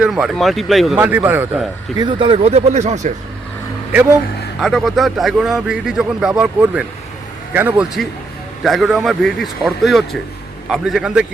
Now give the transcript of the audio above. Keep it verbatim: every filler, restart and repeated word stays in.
বাড়ে, মাল্টিপ্লাই হতে থাকে। মাল্টিপ্লাই হতে হয়। হ্যাঁ, ঠিক। কিন্তু তাহলে রোদে পড়লে সমস্যা শেষ। এবং আরেকটা কথা, ট্রাইকোডার্মা ভিরিডি যখন ব্যবহার করবেন, কেন বলছি, ট্রাইকোডার্মা ভিরিডি শর্তই হচ্ছে আপনি যেখান থেকে।